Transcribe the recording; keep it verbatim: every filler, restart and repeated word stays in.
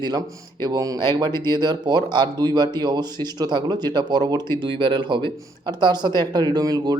দিলাম এবং এক বাটি দিয়ে দেওয়ার পর আর দুই বাটি অবশিষ্ট থাকলো, যেটা পরবর্তী দুই ব্যারেল হবে। আর তার সাথে একটা রিডোমিল গোল্ড।